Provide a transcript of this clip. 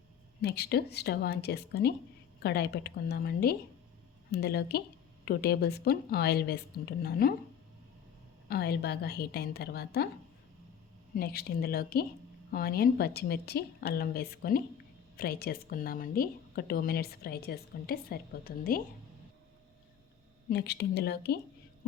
Next stove on చేసుకొని కడాయి పెట్టుకుందామండి. అందులోకి 2 table spoon oil వేసుకుంటున్నాను. ఆయిల్ బాగా హీట్ అయిన తర్వాత నెక్స్ట్ ఇందులోకి ఆనియన్, పచ్చిమిర్చి, అల్లం వేసుకొని ఫ్రై చేసుకుందామండి. ఒక 2 మినిట్స్ ఫ్రై చేసుకుంటే సరిపోతుంది. నెక్స్ట్ ఇందులోకి